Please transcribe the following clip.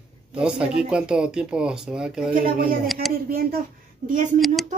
Entonces, ¿aquí cuánto tiempo se va a quedar Aquí la voy a dejar hirviendo 10 minutos.